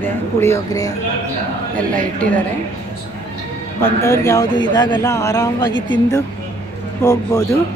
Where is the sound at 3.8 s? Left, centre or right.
Centre.